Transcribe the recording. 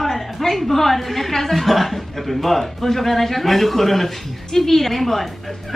Vai embora da minha casa agora. É pra ir embora? Vou jogar na janela. Mas o coronavírus. Se vira, vai embora.